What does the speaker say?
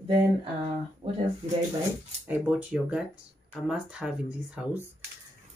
Then what else did I buy? I bought yogurt, a must have in this house.